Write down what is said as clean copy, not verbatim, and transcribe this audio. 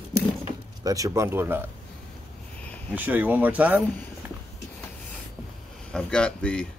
That's your bundler knot. Let me show you one more time. I've got the